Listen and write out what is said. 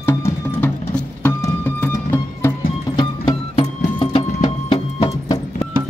(no speech)